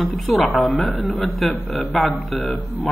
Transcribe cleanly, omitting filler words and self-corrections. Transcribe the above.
بصورة عامة انه انت بعد.